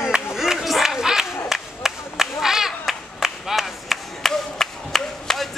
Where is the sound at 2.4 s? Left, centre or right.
Centre.